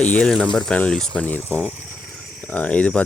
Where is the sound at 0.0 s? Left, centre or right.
Centre.